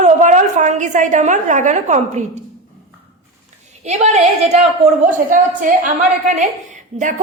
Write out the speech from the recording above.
Overall fungicide আমার লাগানো complete. এবারে যেটা করব সেটা হচ্ছে আমার এখানে দেখো।